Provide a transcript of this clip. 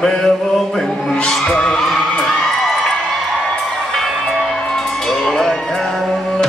Never been to Spain, but I kinda.